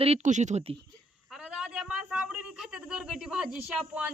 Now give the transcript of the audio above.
तर इतकुशीच होती. अरे दाद्या, माणसं आवडीने खात्यात गरगटी भाजी, शापू.